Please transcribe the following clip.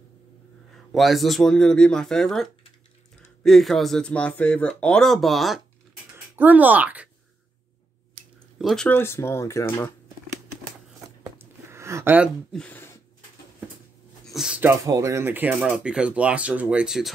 Why is this one going to be my favorite? Because it's my favorite Autobot, Grimlock. He looks really small on camera. I had stuff holding in the camera up because Blaster's way too